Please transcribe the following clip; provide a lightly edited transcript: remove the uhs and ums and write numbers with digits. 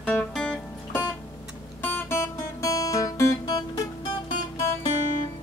(no speech)